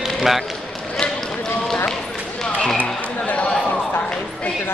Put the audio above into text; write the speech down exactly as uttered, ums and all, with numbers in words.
Max. Max? Mm-hmm. Even though they're not the same size, like they're not.